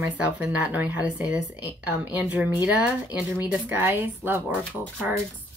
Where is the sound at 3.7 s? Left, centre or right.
Right.